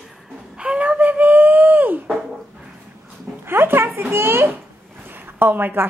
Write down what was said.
Hello, baby. Hi, Cassidy. Oh my gosh.